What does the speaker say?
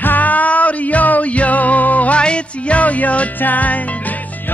Howdy yo-yo, why it's yo-yo time.